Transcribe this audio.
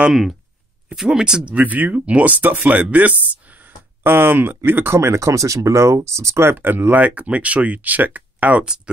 If you want me to review more stuff like this, leave a comment in the comment section below. Subscribe and like. Make sure you check out the